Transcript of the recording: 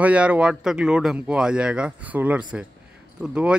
2000 वाट तक लोड हमको आ जाएगा सोलर से। तो 2000।